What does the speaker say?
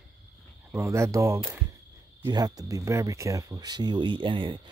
Bro, that dog, you have to be very careful. She will eat any.